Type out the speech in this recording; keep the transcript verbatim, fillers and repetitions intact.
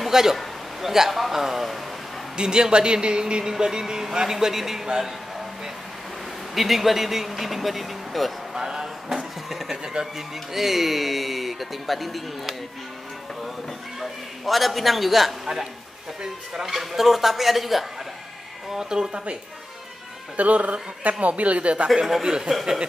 Buka Jo? Enggak. Oh. Dinding badinding, dinding badinding, dinding badinding. Dinding badinding, dinding badinding. Terus. Dinding. Eh, ketimpa dinding. Oh, ada pinang juga? Ada. Tapi sekarang belum. Telur tape ada juga? Ada. Oh, telur tape. Telur tap mobil gitu ya, tape mobil.